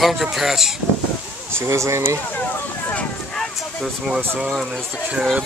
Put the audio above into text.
Pumpkin patch. See, there's Amy. There's Melissa, and there's the kids.